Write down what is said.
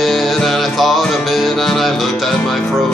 And I thought a bit and I looked at my fro.